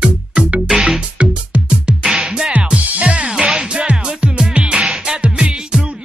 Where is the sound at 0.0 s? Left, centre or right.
Right.